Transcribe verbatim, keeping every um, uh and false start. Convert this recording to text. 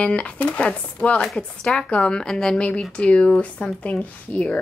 I think that's, well, I could stack them and then maybe do something here.